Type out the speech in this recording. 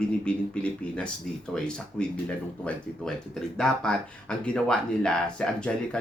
Binibining Pilipinas dito eh, sa Queen nila noong 2023. Dapat, ang ginawa nila, si Angelica